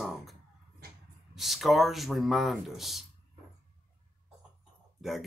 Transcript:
Song. Scars remind us that